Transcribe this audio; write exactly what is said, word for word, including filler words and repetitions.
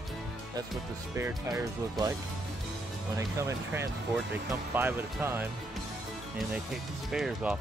That's what the spare tires look like. When they come in transport, they come five at a time, and they take the spares off.